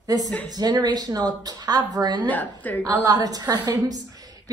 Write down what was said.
This generational cavern. Yeah, there you go. A lot of times.